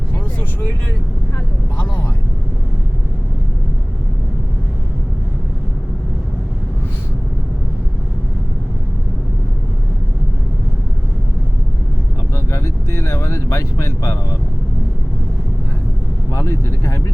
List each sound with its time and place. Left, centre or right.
12.5 s vehicle: left
16.3 s vehicle: left